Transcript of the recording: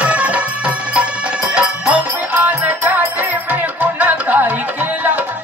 Mummy आणि daddy, मी गुन्हा काही केला?